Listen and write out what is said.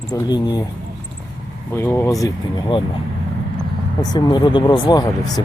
До лінії бойового зіткнення. Ладно. Всім миру, добра, злагоди, всім.